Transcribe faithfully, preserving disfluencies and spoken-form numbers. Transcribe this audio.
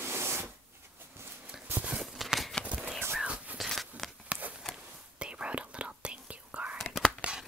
They wrote they wrote a little thank you card.